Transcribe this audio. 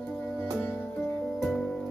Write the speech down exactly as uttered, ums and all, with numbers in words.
(no speech)